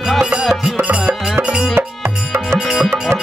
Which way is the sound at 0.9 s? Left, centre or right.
Right.